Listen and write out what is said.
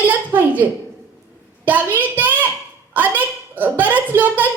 पाहिजे. त्यावेळी ते अनेक बरेच लोकांचे.